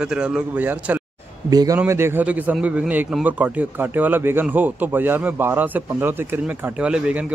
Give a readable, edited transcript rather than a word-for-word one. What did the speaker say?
के बाजार चल। बैगनों में देखा है तो किसान भाई बैगन एक नंबर कांटे वाला बैगन हो तो बाजार में 12 से 15 तक के रेंज में कांटे वाले बैगन के।